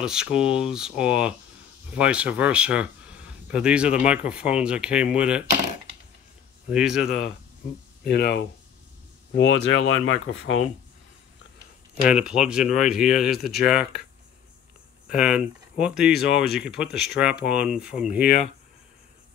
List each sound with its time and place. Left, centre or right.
0.0 s speech: centre
6.7 s speech: centre
8.0 s speech: left
12.1 s speech: centre
13.7 s speech: left
15.0 s speech: centre